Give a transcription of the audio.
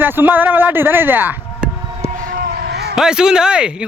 சும்மா தானே விளையாட்டு தானே இது. ஓய் சுகுந்த, ஓய்.